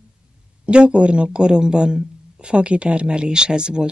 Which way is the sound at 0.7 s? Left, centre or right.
Centre.